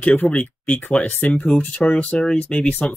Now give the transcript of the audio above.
It'll probably be quite a simple tutorial series, maybe something